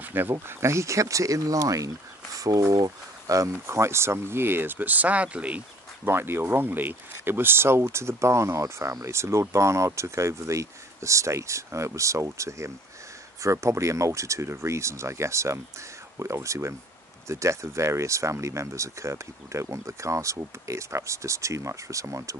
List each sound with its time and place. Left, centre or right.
0.0 s speech: right
3.6 s speech: right
6.0 s speech: right